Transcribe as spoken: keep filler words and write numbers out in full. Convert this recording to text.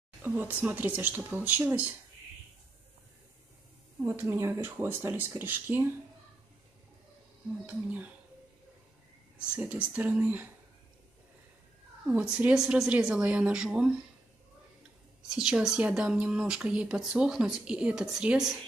Вот, смотрите, что получилось. Вот у меня вверху остались корешки. Вот у меня с этой стороны. Вот срез разрезала я ножом. Сейчас я дам немножко ей подсохнуть, и этот срез.